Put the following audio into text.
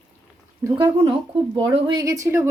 ধোকাগুলো খুব বড় হয়ে গেছিলো।